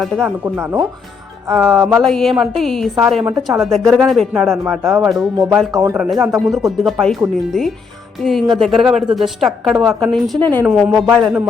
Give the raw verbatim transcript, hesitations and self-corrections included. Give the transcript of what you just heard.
అన్నట్టుగా అనుకున్నాను. మళ్ళీ ఏమంటే ఈసారి ఏమంటే చాలా దగ్గరగానే పెట్టినాడు అనమాట వాడు మొబైల్ కౌంటర్ అనేది. అంతకుముందు కొద్దిగా పైకి ఉన్నింది, ఇంకా దగ్గరగా పెడితే జస్ట్ అక్కడ అక్కడి నుంచి నేను మొబైల్ అని.